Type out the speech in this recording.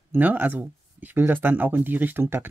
Ne? Also ich will das dann auch in die Richtung da